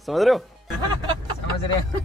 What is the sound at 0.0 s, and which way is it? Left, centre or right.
Speech, centre.